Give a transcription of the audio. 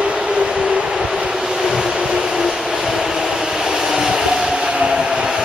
(no speech)